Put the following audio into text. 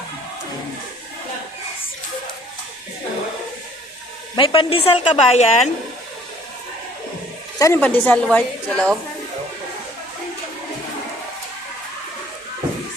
May pandesal ka ba yan? Saan yung pandesal, White? Sa loob?